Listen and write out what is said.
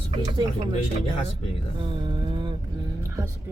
Visitor information. 이름이 hot spring이다. Hot.